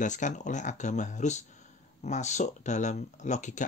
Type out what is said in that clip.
Dijelaskan oleh agama, harus masuk dalam logika.